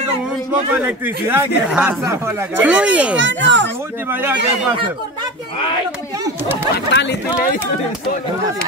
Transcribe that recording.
Como un poco de electricidad que pasa por la cabeza. Fluye. Última ya, ¿qué pasa? Fatality le dice.